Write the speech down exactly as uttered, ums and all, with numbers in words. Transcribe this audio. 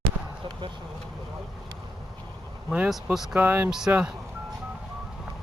Ми спускаємося.